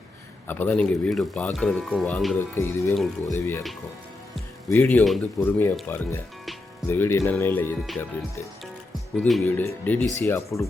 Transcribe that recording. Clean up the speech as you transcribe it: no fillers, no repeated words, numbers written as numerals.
அப்போ தான் நீங்கள் வீடு பார்க்குறதுக்கும் வாங்குறதுக்கும் இதுவே உங்களுக்கு உதவியாக இருக்கும். வீடியோ வந்து பொறுமையாக பாருங்கள், இந்த வீடு என்ன நிலையில் இருக்குது அப்படின்ட்டு. புது வீடு, டிடிசி அப்ரூவ்.